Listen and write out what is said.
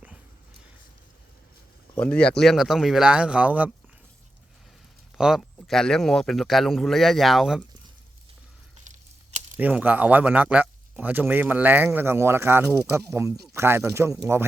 คนที่อยากเลี้ยงก็ต้องมีเวลาให้เขาครับ เพราะการเลี้ยงงัวเป็นการลงทุนระยะยาวครับ นี่ผมก็เอาไว้บนนักแล้วเพราะช่วงนี้มันแล้งแล้วก็งัวราคาถูกครับ ผมขายตอนช่วงงัวแพ